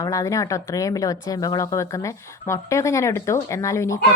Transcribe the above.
അവൾ അതിനാട്ടോ അത്രയും വലിയ ഒച്ചയും ബഹളമൊക്കെ വെക്കുന്നത്. മുട്ടയൊക്കെ ഞാൻ എടുത്തു, എന്നാലും ഇനി.